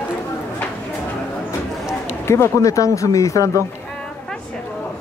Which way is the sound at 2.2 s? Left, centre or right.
Left.